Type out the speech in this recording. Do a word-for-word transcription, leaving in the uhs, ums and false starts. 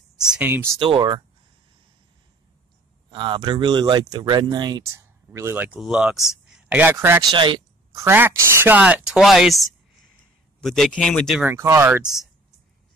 Same store. Uh, but I really like the Red Knight. Really like Lux. I got Crack Shot, Crack Shot twice, but they came with different cards.